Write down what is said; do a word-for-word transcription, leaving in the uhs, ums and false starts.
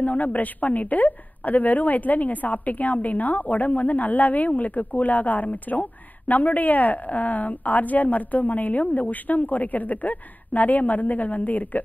எழுந்தோடனே brush பண்ணிவிட்டு அது வெறும் வயிற்றுல நீங்கள் சாப்பிட்டீங்க அப்படின்னா உடம்பு வந்து நல்லாவே உங்களுக்கு கூலாக ஆரம்பிச்சிரும். நம்மளுடைய ஆர்ஜிஆர் மருத்துவமனையிலையும் இந்த உஷ்ணம் குறைக்கிறதுக்கு நிறைய மருந்துகள் வந்து இருக்குது.